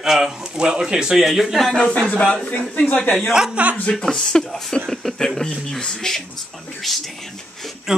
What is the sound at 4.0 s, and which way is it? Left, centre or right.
Speech, centre.